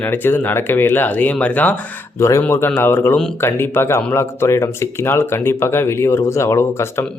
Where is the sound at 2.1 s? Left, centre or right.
Left.